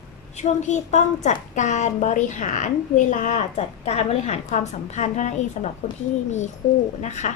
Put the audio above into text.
ช่วงที่ต้องจัดการบริหารเวลาจัดการบริหารความสัมพันธ์เท่านั้นเองสำหรับคนที่มีคู่นะคะ